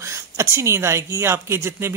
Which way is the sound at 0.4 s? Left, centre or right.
Right.